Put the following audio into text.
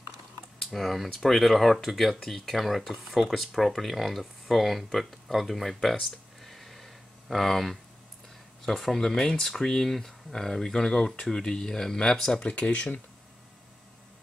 It's probably a little hard to get the camera to focus properly on the phone, but I'll do my best. So from the main screen, we're going to go to the Maps application.